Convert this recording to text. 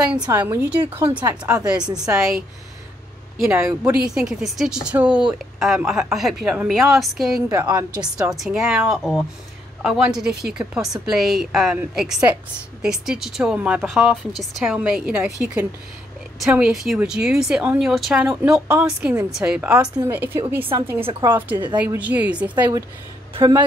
Same time, when you do contact others and say, you know, what do you think of this digital? I hope you don't mind me asking, but I'm just starting out, or I wondered if you could possibly accept this digital on my behalf and just tell me, you know, if you can tell me if you would use it on your channel. Not asking them to, but asking them if it would be something as a crafter that they would use, if they would promote.